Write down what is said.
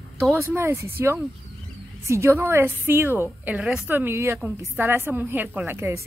Todo es una decisión. Si yo no decido el resto de mi vida conquistar a esa mujer con la que